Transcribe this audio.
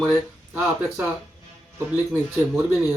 મળે, આ અપેક્ષા પબ્લિકની છે મોરબીની.